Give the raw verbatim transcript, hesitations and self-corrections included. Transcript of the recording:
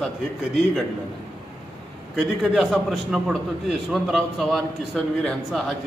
हे कधीही घडलं नाही. कधी कधी असा प्रश्न पडतो की यशवंतराव चव्हाण, किसनवीर यांचा हा.